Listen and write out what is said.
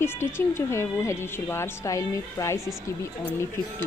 Stitching जो है वो है जी शलवार स्टाइल में। प्राइस इसकी भी ओनली 50।